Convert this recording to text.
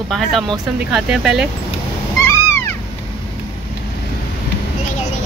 बाहर का मौसम दिखाते हैं पहले।